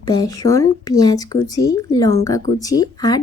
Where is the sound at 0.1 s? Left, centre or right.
Centre.